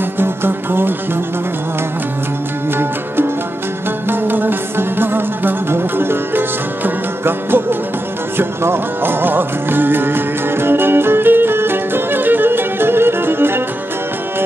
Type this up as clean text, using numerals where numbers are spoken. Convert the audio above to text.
Το κακό Γενάρη, μάνα μου, σαν το κακό Γενάρη.